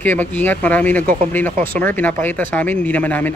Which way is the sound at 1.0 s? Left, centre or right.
Right.